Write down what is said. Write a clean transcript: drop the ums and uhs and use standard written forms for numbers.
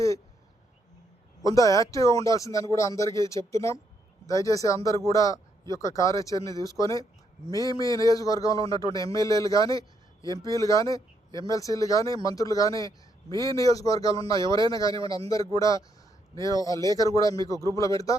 కొంత యాక్టివ్గా ఉండాల్సిందని కూడా అందరికీ చెప్తున్నాం. దయచేసి అందరు కూడా ఈ యొక్క కార్యాచరణ తీసుకొని మీ మీ నియోజకవర్గంలో ఉన్నటువంటి ఎమ్మెల్యేలు కానీ, ఎంపీలు కానీ, ఎమ్మెల్సీలు కానీ, మంత్రులు కానీ, మీ నియోజకవర్గాలు ఉన్న ఎవరైనా కానివ్వండి, అందరికి కూడా నేను ఆ లేఖను కూడా మీకు గ్రూపులో పెడతా.